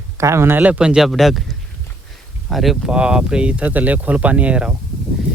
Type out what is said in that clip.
काय म्हणायला पंजाब ढग. अरे बापरे, इथं तर लय खोल पाणी आहे राव.